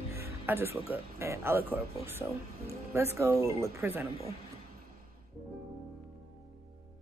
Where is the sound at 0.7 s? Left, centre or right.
Centre.